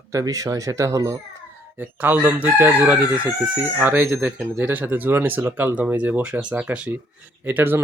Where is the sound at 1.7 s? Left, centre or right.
Right.